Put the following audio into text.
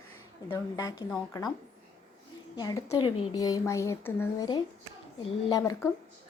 ഇതുണ്ടാക്കി നോക്കണം. ഇനി അടുത്തൊരു വീഡിയോയുമായി എത്തുന്നതുവരെ എല്ലാവർക്കും.